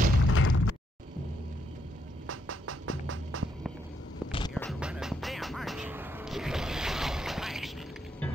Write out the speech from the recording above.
You're one of them, aren't you?